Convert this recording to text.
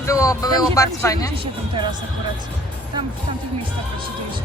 Było bardzo fajnie. Ludzie siedzą teraz akurat. Tam w tamtych miejscach siedzieliśmy.